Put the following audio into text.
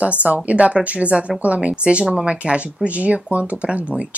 Situação e dá para utilizar tranquilamente, seja numa maquiagem pro dia quanto pra noite.